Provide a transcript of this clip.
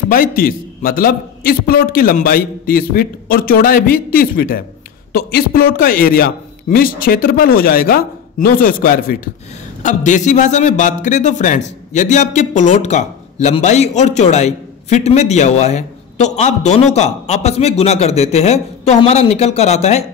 By 30, मतलब इस plot की लंबाई 30 फीट और चौड़ाई भी 30 फीट है। तो इस प्लॉट का एरिया मीन्स क्षेत्रफल हो जाएगा 900 स्क्वायर फीट। अब देसी भाषा में बात करें तो फ्रेंड्स, यदि आपके प्लॉट का लंबाई और चौड़ाई फीट में दिया हुआ है तो आप दोनों का आपस में गुना कर देते हैं तो हमारा निकल कर आता है।